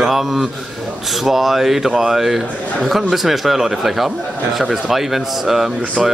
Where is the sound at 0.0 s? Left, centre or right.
Centre.